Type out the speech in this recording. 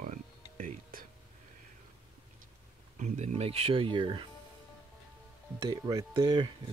18. And then make sure your date right there.